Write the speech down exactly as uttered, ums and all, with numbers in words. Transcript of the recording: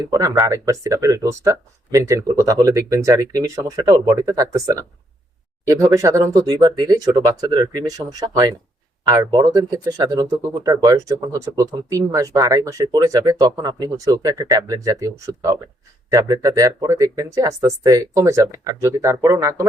পরে আমরা আরেকবার সিরাপের ওই ডোজটা মেনটেন করবো, তাহলে দেখবেন যে আর এই কৃমির সমস্যাটা ওর বডিতে থাকতেছে না। এভাবে সাধারণত দুইবার দিলেই ছোট বাচ্চাদের আর কৃমির সমস্যা হয় না। আর বড়দের ক্ষেত্রে সাধারণত কুকুরটার বয়স যখন হচ্ছে প্রথম তিন মাস বা আড়াই মাসের পড়ে যাবে, তখন আপনি হচ্ছে ওকে একটা ট্যাবলেট জাতীয় ওষুধ খাওয়াবেন। ট্যাবলেটটা দেওয়ার পরে দেখবেন যে আস্তে আস্তে কমে যাবে। আর যদি তারপরেও না কমে